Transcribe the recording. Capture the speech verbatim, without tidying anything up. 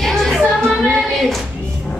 Samo meni.